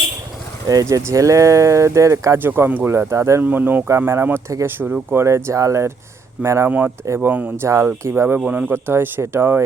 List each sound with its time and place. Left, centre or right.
0.7 s speech: right
2.4 s speech: right
3.4 s speech: right
3.8 s speech: right
6.7 s speech: right
8.4 s speech: centre